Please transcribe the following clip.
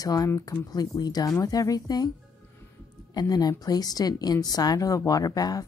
Till I'm completely done with everything. And then I placed it inside of the water bath.